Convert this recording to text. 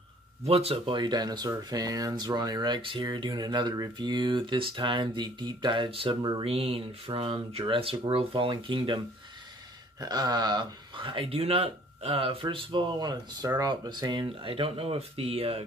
What's up, all you dinosaur fans? Ronnie Rex here doing another review. This time, the Deep Dive Submarine from Jurassic World Fallen Kingdom. I do not, first of all, I want to start off by saying I don't know if the